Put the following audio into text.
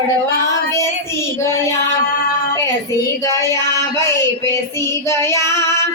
બેસી ગયા, પેસી ગયા ભાઈ, પેસી ગયા.